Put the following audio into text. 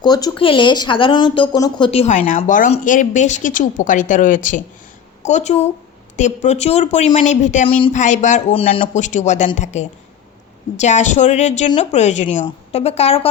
কচু খেলে সাধারণত কোনো ক্ষতি হয় না, বরং এর বেশ কিছু উপকারিতা রয়েছে। কচুতে প্রচুর পরিমাণে ভিটামিন, ফাইবার ও অন্যান্য পুষ্টি উপাদান থাকে, যা শরীরের জন্য প্রয়োজনীয়। তবে কারো।